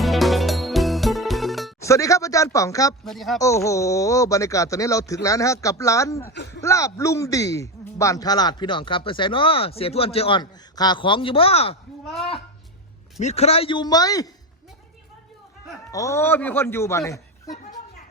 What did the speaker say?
สวัสดีครับอาจารย์ป๋องครับ สวัสดีครับ โอ้โห บรรยากาศตอนนี้เราถึงแล้วนะฮะกับร้านลาบลุงดีบ้านทลาดพี่น้องครับไปใส่เนาะเสียทวนเจออนขาของอยู่บ่ อยู่มา มีใครอยู่ไหม โอ้มีคนอยู่บ้านนี่